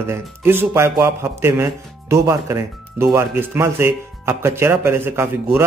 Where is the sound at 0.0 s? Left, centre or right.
Centre.